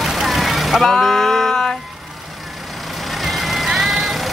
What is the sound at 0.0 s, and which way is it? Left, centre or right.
Vehicle, centre.